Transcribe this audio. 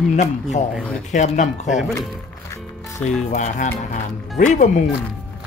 ນ້ຳຂອງ ແຄມນ້ຳຂອງ ຊື່ວ່າຮ້ານອາຫານ River Moon.